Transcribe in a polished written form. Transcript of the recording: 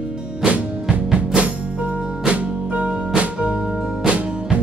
(no speech)